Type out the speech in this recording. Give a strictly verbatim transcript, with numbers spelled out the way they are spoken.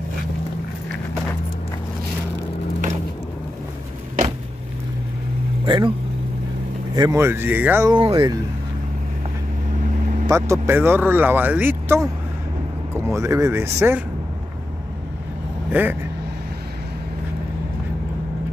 Bueno, hemos llegado, el pato pedorro lavadito, como debe de ser. ¿Eh?